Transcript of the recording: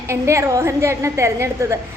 എന്റെ റോഹൻ ചേട്ടനെ തിരഞ്ഞെടുത്തത്.